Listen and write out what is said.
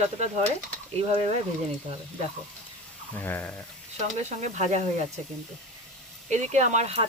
যতটা ধরে এইভাবে এভাবে ভেজে নিতে হবে। দেখো, হ্যাঁ, সঙ্গে সঙ্গে ভাজা হয়ে যাচ্ছে কিন্তু। এদিকে আমার হাত।